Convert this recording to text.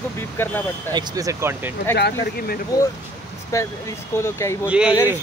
को बीप करना पड़ता है। Explicit content. ज्यादातर की मेरे वो इसको तो क्या ही बोलूं, अगर।